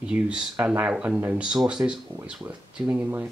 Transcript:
Use allow unknown sources, always worth doing in my